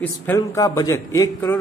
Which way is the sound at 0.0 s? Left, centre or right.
Centre.